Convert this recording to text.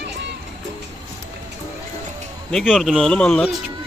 Ne gördün oğlum, anlat.